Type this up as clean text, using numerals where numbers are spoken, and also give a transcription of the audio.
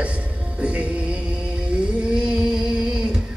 S P.